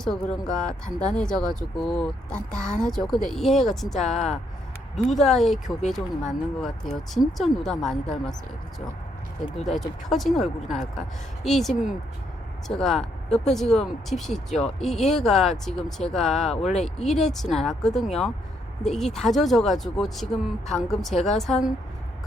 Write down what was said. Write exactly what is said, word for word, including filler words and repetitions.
그런가 단단해져 가지고 단단하죠. 근데 얘가 진짜 누다의 교배종이 맞는 것 같아요. 진짜 누다 많이 닮았어요. 그죠? 누다의 좀 펴진 얼굴이나 할까. 이 지금 제가 옆에 지금 집시 있죠. 이 얘가 지금 제가 원래 이랬진 않았거든요. 근데 이게 다 젖어 가지고 지금 방금 제가 산.